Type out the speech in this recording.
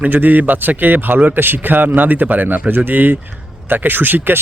আপনি যদি বাচ্চাকে ভালো একটা শিক্ষা না দিতে পারেন, আপনি যদি তাকে সুশিক্ষা।